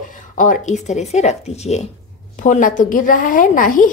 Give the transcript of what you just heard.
और इस तरह से रख दीजिए। फोन ना तो गिर रहा है ना ही।